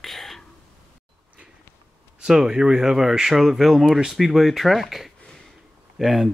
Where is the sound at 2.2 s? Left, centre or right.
Centre.